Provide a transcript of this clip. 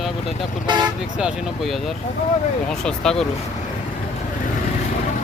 এটা কুরবানি দেখছে 80-90 হাজার, এখন সস্তা গরু।